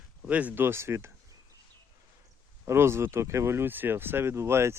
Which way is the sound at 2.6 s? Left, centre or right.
Right.